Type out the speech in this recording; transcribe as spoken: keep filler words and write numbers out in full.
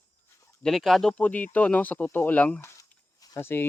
Delikado po dito, no, sa totoo lang. Kasi